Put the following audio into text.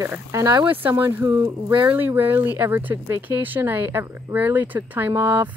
And I was someone who rarely, rarely ever took vacation. I rarely took time off.